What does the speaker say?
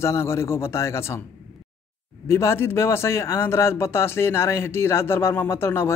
जान गरेको बताएका छन्। विवादित व्यवसायी आनन्दराज बतासले नारायणहिटी राजदरबारमा मात्र नभई।